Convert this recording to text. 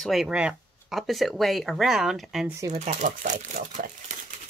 Opposite way around and see what that looks like real quick.